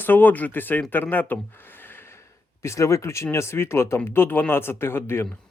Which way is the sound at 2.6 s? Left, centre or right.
Left.